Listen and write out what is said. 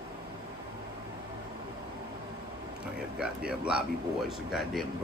Oh, yeah, goddamn lobby boys and goddamn.